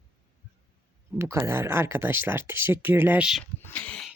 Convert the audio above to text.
Bu kadar arkadaşlar. Teşekkürler.